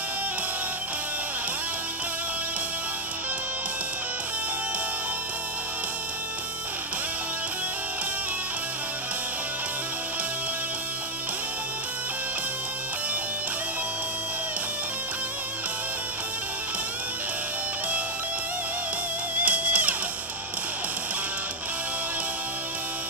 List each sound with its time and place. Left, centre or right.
19.3 s music: right